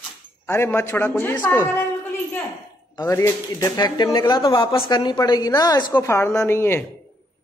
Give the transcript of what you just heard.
अरे मत छोड़ा कुंजी इसको, अगर ये डिफेक्टिव निकला तो वापस करनी पड़ेगी ना, इसको फाड़ना नहीं है।